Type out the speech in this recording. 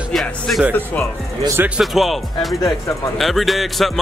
Yeah, 6 to 12. 6 to 12. Every day except Monday. Every day except Monday.